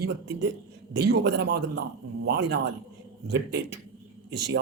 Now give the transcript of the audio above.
ദൈവത്തിന്റെ ദൈവവചനമാകുന്ന വാളിനാൽ വെട്ടേറ്റു. യെശയ്യാ.